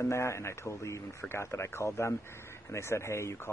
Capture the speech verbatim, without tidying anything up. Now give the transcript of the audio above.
That, and I totally even forgot that I called them, and they said, hey, you called.